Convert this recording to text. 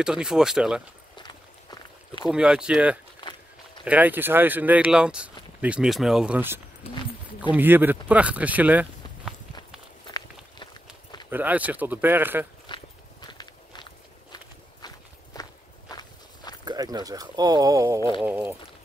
Je toch niet voorstellen. Dan kom je uit je rijtjeshuis in Nederland. Niks mis mee overigens. Kom je hier bij dit prachtige chalet. Met uitzicht op de bergen. Kijk nou zeg. Oh.